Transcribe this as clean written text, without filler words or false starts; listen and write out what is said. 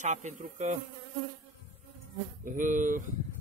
Pentru că